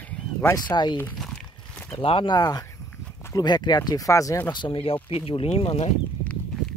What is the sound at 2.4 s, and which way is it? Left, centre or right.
Speech, left.